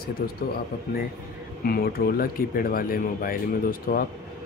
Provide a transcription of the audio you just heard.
दोस्तों आप अपने मोटोरोला कीपैड वाले मोबाइल में दोस्तों आप।